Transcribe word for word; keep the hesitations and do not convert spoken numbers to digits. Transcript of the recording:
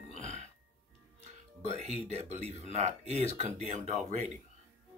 But he that believeth not is condemned already.